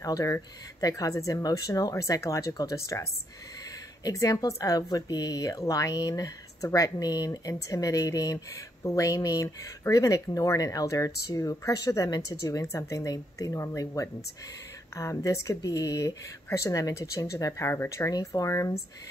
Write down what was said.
Elder that causes emotional or psychological distress. Examples of would be lying, threatening, intimidating, blaming, or even ignoring an elder to pressure them into doing something they normally wouldn't. This could be pressuring them into changing their power of attorney forms.